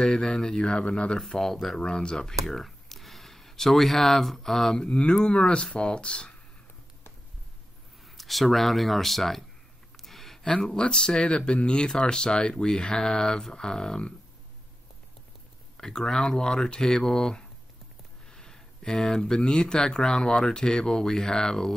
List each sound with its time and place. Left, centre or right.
0.0 s speech: centre
1.3 s speech: centre
1.8 s speech: left
2.4 s speech: centre
4.8 s speech: left
8.2 s speech: centre
9.9 s a sound: centre
10.4 s speech: centre
15.8 s speech: centre